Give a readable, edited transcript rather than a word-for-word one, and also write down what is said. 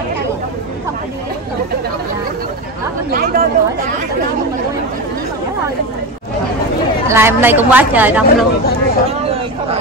Là em đây cũng quá trời đông luôn.